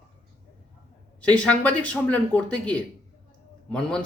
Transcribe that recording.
সেই সাংবাদিক সম্মেলন করতে গিয়ে মনমোহন